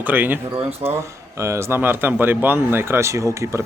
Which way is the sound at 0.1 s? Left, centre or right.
Right.